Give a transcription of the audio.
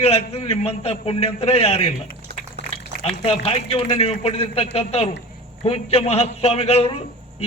ಆಗ್ತದೆ. ನಿಮ್ಮಂಥ ಪುಣ್ಯಂತರ ಯಾರಿಲ್ಲ. ಅಂಥ ಭಾಗ್ಯವನ್ನು ನೀವು ಪಡೆದಿರ್ತಕ್ಕಂಥವ್ರು ಪೂಜ್ಯ ಮಹಾಸ್ವಾಮಿಗಳವರು.